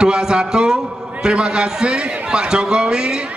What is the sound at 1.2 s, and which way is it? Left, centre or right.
A man's voice, centre.